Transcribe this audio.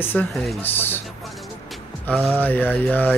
É isso. Ai, ai, ai.